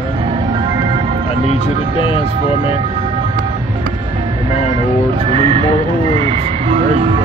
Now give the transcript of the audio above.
I need you to dance for me. Come on, orbs. We need more orbs. There you go.